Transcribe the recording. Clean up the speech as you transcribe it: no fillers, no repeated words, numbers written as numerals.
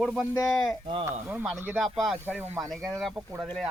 ಓಡ್ ಬಂದೆ. ಇವನು ಮನೆಗಿದಪ್ಪ, ಕಡೆ ಮನೆಗೆ ಕೊಡೋದಿಲ್ಲ.